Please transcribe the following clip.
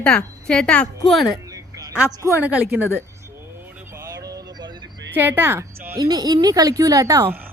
ചേട്ടാ അക്കുവാണ് കളിക്കുന്നത്. ചേട്ടാ ഇനി കളിക്കൂല കേട്ടോ.